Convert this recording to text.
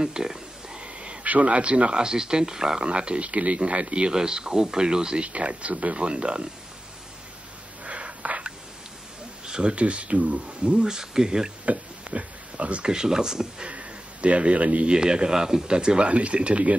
Schon als Sie noch Assistent waren, hatte ich Gelegenheit, Ihre Skrupellosigkeit zu bewundern. Solltest du Musgehirn ausgeschlossen. Der wäre nie hierher geraten. Dazu war er nicht intelligent.